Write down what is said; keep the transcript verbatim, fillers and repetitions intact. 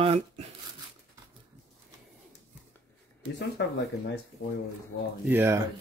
These ones have like a nice foil as well. Yeah.